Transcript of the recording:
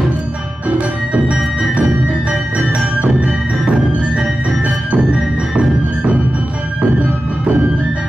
(no speech)